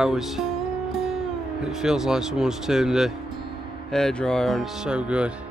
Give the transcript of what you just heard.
Hours. It feels like someone's turned the hairdryer on. It's so good.